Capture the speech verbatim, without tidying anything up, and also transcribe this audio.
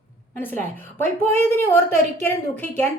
മനസ്സിലായോ? പോയി പോയതിനെ ഓർത്തൊരിക്കലും ദുഃഖിക്കാൻ.